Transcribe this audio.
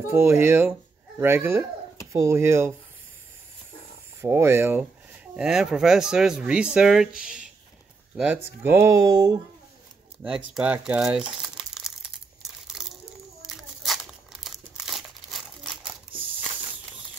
Full heal, regular, full heal, foil, and Professor's Research. Let's go. Next pack, guys.